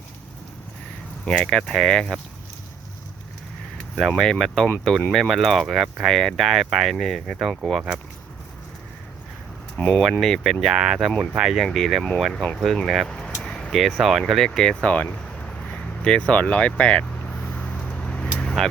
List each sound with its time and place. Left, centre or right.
1.2 s speech: centre
4.1 s speech: centre
9.7 s speech: centre
12.3 s speech: centre
12.7 s speech: centre
13.1 s vehicle: centre
13.7 s speech: centre
14.8 s a sound: left